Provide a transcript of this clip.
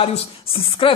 Se inscreve.